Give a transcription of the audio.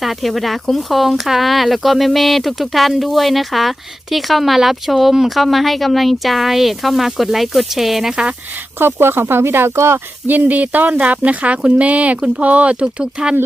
ตาเทวดาคุ้มครองค่ะ แล้วก็แม่ๆทุกๆท่านด้วยนะคะ ที่เข้ามารับชมเข้ามาให้กำลังใจ เข้ามากดไลค์กดแชร์นะคะ ครอบครัวของพังพี่ดาวก็ยินดีต้อนรับนะคะ คุณแม่คุณพ่อทุกๆท่าน